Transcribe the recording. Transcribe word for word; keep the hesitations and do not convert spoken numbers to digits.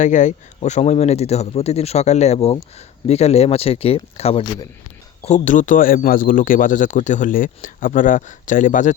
জায়গায় ও সময় মেনে দিতে হবে। প্রতিদিন সকালে এবং বিকালে মাছেরকে খাবার দিবেন। খুব দ্রুত এই মাছগুলোকে বাজারজাত করতে হলে আপনারা চাইলে বাজার।